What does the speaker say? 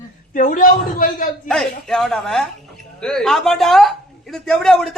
தேவடியா வீட்டுக்கு வை காமிச்சி. ஏய், எவன்டா அவன்? ஆமாண்டா, இது தேவடியா வீடு.